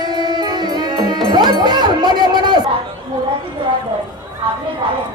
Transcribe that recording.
मने मना. मोलाची जबाबदारी आपले गायन.